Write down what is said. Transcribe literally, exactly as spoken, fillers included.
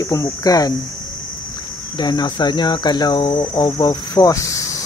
Pun bukan. Dan rasanya kalau over force.